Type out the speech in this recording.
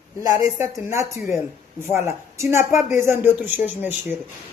La recette naturelle. Voilà. Tu n'as pas besoin d'autre chose, mes chéris.